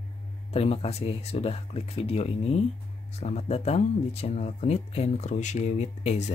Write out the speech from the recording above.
Terima kasih sudah klik video ini. Selamat datang di channel Knit and Crochet with Eza.